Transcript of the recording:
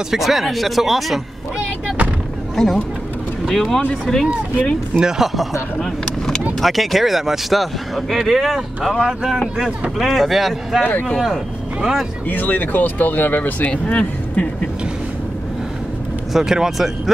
Speak Spanish. That's so awesome. I know. Do you want these rings? Keyring? No. I can't carry that much stuff. Okay, dear. How about this place? Fabian. Very cool. What? Easily the coolest building I've ever seen. So kid wants to.